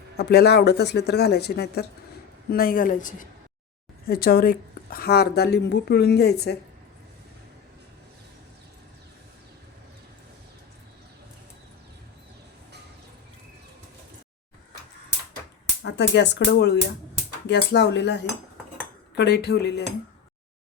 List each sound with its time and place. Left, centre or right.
0.2 s a woman's voice: left
15.8 s speech: left